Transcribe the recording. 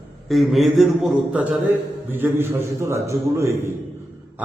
এই মেয়েদের উপর অত্যাচারে বিজেপি শাসিত রাজ্যগুলো এগিয়ে।